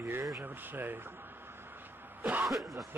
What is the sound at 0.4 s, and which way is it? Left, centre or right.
Speech, right.